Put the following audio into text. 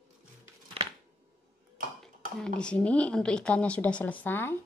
Nah, di sini untuk ikannya sudah selesai.